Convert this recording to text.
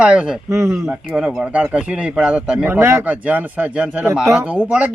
આવ્યો છે. બાકી ઓને વળગાડ કશું નહીં, પણ આ તો તમે કહો છો કે જન છે, જન છે, એટલે મારે જોવું પડે.